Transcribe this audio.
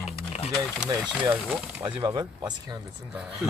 디자인 존나 열심히 하고 마지막은 마스킹하는 데 쓴다.